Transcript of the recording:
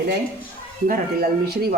आहे. घरातील लाल मिरची नाही.